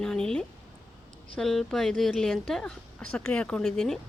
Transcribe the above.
ನಾನಿಲ್ಲಿ ಸ್ವಲ್ಪ ಇದು ಇರಲಿ ಅಂತ ಸಕ್ಕರೆ ಹಾಕ್ಕೊಂಡಿದ್ದೀನಿ.